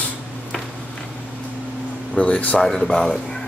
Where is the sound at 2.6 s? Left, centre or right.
Centre.